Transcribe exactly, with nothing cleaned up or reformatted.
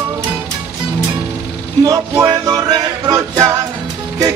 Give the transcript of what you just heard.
No puedo reprochar que